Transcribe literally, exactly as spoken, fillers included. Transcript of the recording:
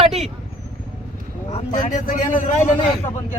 जनतेचं घेणंच राहिलं नाही.